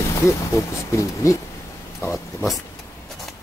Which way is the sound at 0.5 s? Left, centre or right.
Left.